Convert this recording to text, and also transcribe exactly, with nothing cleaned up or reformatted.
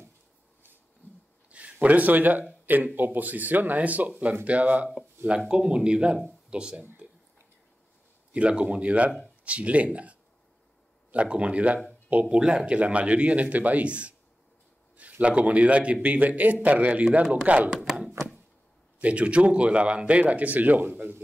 Por eso ella, en oposición a eso, planteaba la comunidad docente y la comunidad chilena, la comunidad popular, que es la mayoría en este país, la comunidad que vive esta realidad local, ¿eh? De Chuchunco, de la bandera, qué sé yo.